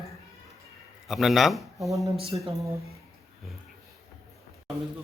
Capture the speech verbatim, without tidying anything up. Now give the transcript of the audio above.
আপনার নাম? আমার নাম শেখ আনোয়ার।